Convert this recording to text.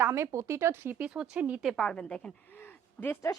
দামে প্রতিটা three piece হচ্ছে নিতে পারবেন। দেখেন ড্রেসটার।